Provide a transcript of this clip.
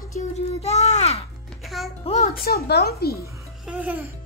Did you do that? Because Oh, it's so bumpy.